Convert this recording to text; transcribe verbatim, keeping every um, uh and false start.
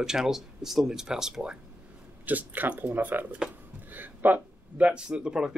Channels, it still needs power supply. Just can't pull enough out of it. But that's the, the product.